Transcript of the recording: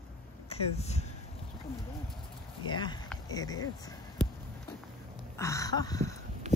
Because, yeah, it is. Uh-huh.